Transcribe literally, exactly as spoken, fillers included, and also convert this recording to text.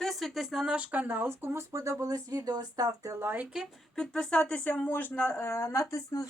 Підписуйтесь на наш канал, кому сподобалось відео, ставте лайки. Підписатися можна, е, натиснувши.